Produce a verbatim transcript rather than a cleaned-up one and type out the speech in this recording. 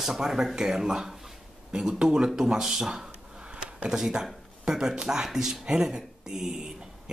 Parvekkeella niinku tuulettumassa, että siitä pöpöt lähtis helvettiin.